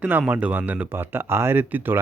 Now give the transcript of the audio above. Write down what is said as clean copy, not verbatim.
எத்தனாம் ஆண்டு வந்தேன்னு பார்த்தா 1900.